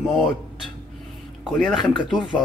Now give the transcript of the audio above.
הכל יהיה לכם כתוב כבר.